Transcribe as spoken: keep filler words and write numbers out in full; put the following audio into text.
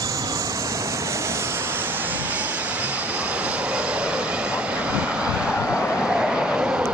(no speech)